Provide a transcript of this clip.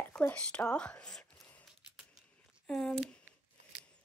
Checklist off.